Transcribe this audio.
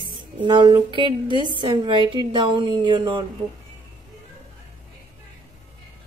Now look at this and write it down in your notebook.